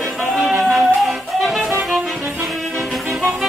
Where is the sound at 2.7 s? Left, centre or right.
Centre.